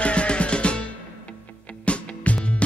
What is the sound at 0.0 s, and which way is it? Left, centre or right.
Music, left.